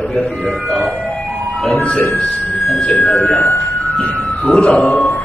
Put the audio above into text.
标比较高，很准时，很准到药。古早的。